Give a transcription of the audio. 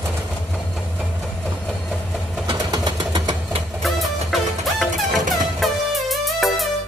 (no speech)